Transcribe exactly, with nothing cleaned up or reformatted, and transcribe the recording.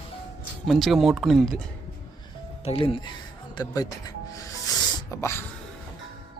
మంచిగా మోటుకునింది, తగిలింది దెబ్బ అయితే. అబ్బా.